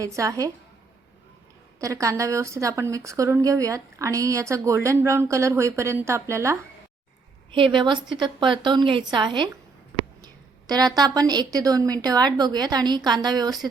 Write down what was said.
घ्यायचा आहे. तर कांदा व्यवस्थित आपण मिक्स करून घेऊयात आणि याचा golden brown colour होईपर्यंत आपल्याला हे व्यवस्थित परतवून घ्यायचं आहे. तर आता आपण 1 ते 2 मिनटं वाट बघूयात आणि कांदा व्यवस्थित.